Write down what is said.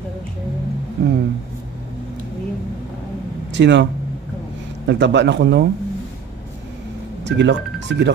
Sino? Nagtaba na ko, no? Sige lang, sige.